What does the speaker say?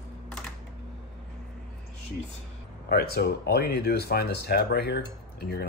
Sheath. All right, so all you need to do is find this tab right here, and you're gonna